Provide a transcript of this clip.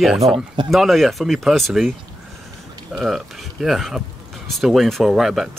Or not? No, yeah, for me personally, yeah, I'm still waiting for a right back.